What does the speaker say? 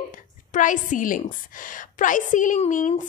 Price ceilings. Price ceiling means